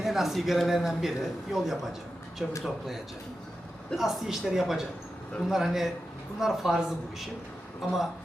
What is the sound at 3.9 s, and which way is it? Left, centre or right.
Speech, centre.